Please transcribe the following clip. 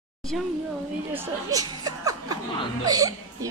C'è un nuovo video Quando?